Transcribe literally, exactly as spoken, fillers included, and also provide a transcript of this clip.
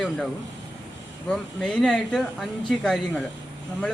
ഉണ്ടാവും. അപ്പം മെയിനായിട്ട് അഞ്ച് കാര്യങ്ങൾ നമ്മൾ.